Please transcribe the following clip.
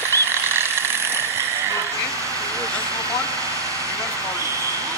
Okay? Just go for reverse body.